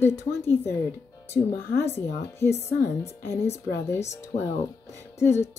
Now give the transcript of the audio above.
The 23rd to Mahazioth, his sons and his brothers, 12. To the